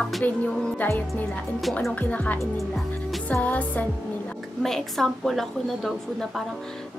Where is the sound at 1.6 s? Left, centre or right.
Centre.